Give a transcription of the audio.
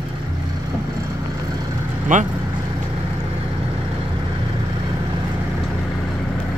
מה?